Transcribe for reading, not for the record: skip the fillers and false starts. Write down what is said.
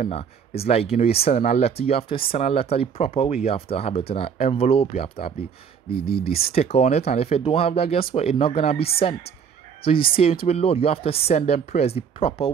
It's like, you know, you're sending a letter, you have to send a letter the proper way. You have to have it in an envelope, you have to have the sticker on it, and if you don't have that, guess what? It's not going to be sent. So you say to the Lord, you have to send them prayers the proper